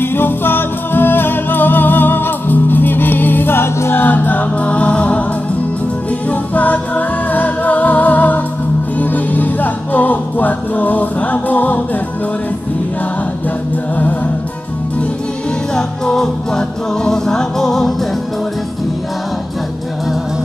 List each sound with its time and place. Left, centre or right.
0.0 s music: left
6.2 s music: left
15.7 s music: centre